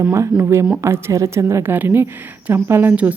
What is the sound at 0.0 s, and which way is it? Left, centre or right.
Speech, right.